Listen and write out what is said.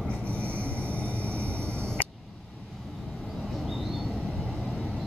(no speech)